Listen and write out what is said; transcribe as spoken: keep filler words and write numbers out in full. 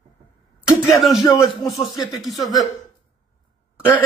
Qui très dangereuse pour une société qui se veut.